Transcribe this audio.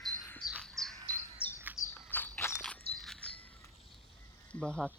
Багато.